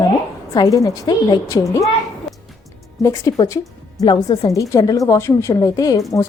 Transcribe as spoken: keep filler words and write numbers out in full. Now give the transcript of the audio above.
So idea నచ్చితే like చేయండి. Next tip వచ్చి బ్లౌజెస్ అండి. జనరల్గా వాషింగ్ మిషన్లో అయితే మోస్ట్.